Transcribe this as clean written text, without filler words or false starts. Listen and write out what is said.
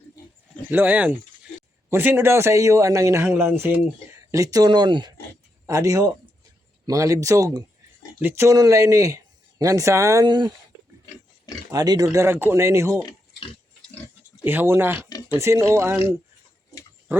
Hello, ayan. Kun sin-o daw sa iyo an nanginahanglan sin litsunon. Adi ho, mga libsog. Litsunon la ini. Ngan san, adi, durdaragko na ini ho. Ihawon na. Kun sin-o an